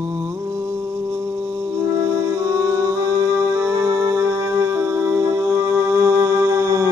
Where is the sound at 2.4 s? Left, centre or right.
Right.